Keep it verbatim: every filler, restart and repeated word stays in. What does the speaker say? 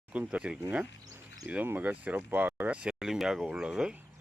தச்சிருக்குங்க. இதுவும் மிக சிறப்பாக செழுமையாக உள்ளது.